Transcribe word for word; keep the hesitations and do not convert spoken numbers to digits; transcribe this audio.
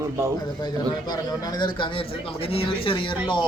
ഉണ്ടാവും. അതെ, പരിചയം പറഞ്ഞുകൊണ്ടാണ് ഇത് എടുക്കാന്ന് വിചാരിച്ചത്. നമുക്ക് ഇനി ഒരു ചെറിയൊരു ലോ.